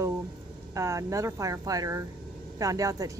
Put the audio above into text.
Another firefighter found out that he